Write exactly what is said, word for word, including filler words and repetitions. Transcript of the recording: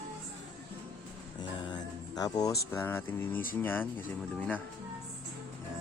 Ayan. Tapos, plano natin linisin yan kasi madumi na. Ayan.